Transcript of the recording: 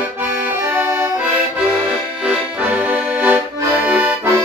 (no speech)